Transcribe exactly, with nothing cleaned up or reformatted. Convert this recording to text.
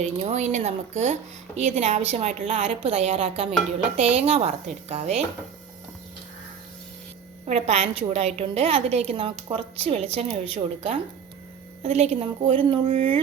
കഴിഞ്ഞു. ഇനി നമുക്ക് ഇതിനാവശ്യമായിട്ടുള്ള അരപ്പ് തയ്യാറാക്കാൻ വേണ്ടിയുള്ള തേങ്ങ വറുത്തെടുക്കാവേ. ഇവിടെ പാൻ ചൂടായിട്ടുണ്ട്. അതിലേക്ക് നമുക്ക് കുറച്ച് വെളിച്ചെണ്ണ ഒഴിച്ചു കൊടുക്കാം. അതിലേക്ക് നമുക്ക് ഒരു നുള്ള്.